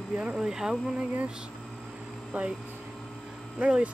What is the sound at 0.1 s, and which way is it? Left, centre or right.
Speech, right.